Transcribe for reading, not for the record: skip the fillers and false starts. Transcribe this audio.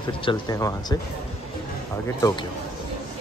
फिर चलते हैं वहाँ से आगे टोक्यो।